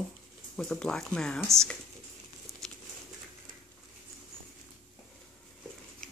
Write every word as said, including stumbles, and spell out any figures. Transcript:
With a black mask.